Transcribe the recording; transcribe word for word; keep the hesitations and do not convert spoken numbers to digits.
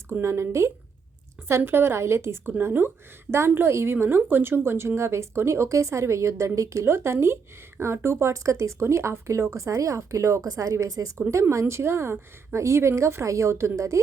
తీసుకున్నానండి. సన్ఫ్లవర్ ఆయిలే తీసుకున్నాను. దాంట్లో ఇవి మనం కొంచెం కొంచెంగా వేసుకొని, ఒకేసారి వేయొద్దండి కిలో, దాన్ని టూ పార్ట్స్గా తీసుకొని హాఫ్ కిలో ఒకసారి, హాఫ్ కిలో ఒకసారి వేసేసుకుంటే మంచిగా ఈవెన్గా ఫ్రై అవుతుంది అది.